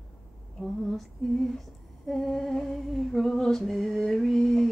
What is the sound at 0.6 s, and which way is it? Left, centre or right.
Female singing, centre.